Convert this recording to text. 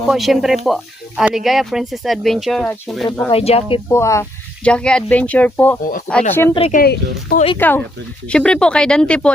Po, syempre po, Ligaya Princess Adventure at syempre po kay Jackie po, Jackie Adventure po. At syempre kay, po ikaw. Syempre po kay Dante po.